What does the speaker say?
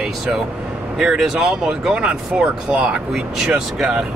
So here it is, almost going on 4 o'clock. We just got